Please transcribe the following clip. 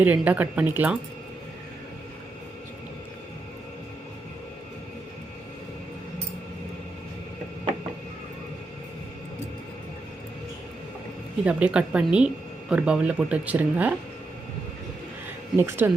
ரெண்டாக கட் பண்ணிக்கலாம். இதை அப்படியே கட் பண்ணி ஒரு பவுலில் போட்டு வச்சுருங்க. நெக்ஸ்ட் வந்து.